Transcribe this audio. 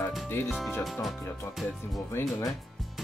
Deles que já estão até desenvolvendo, né?